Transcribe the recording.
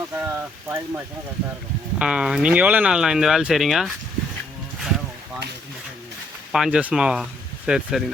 பாதி மாதம் கரெக்டாக இருக்கும். ஆ, நீங்கள் எவ்வளோ நாள்ண்ணா இந்த வேலை செய்கிறீங்க? 15 வருஷமாக. 5 வருஷமாவா? சரி சரிண்ணா.